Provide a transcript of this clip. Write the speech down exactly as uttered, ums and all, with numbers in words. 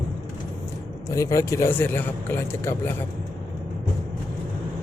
ตอนนี้ภารกิจเราเสร็จแล้วครับกำลังจะกลับแล้วครับ